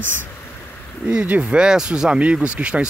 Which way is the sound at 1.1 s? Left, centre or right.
Right.